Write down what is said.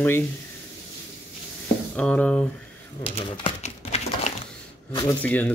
Auto. I don't know how much. Once again,